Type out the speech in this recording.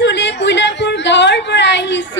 কুইলামপুৰ গাঁৱৰ পৰা আহিছো।